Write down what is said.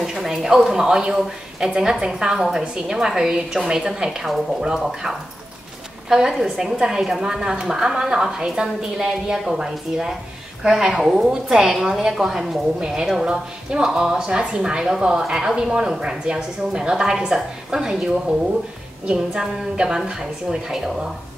出名嘅。哦，同埋我要整一整翻好佢先，因為佢仲未真係扣好咯個扣。扣咗條繩就係咁樣啦，同埋啱啱咧我睇真啲咧，呢一個位置咧，佢係好正咯，呢一個係冇歪到咯。因為我上一次買嗰個LV Monogram 就有少少歪咯，但係其實真係要好認真咁樣睇先會睇到咯。